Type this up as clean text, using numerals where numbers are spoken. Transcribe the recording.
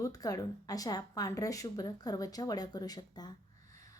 दूध काढून अशा पांढऱ्या शुभ्र खरवसच्या वड्या करू शकता.